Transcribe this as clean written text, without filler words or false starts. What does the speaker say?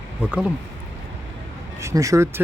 Bakalım. Şimdi şöyle.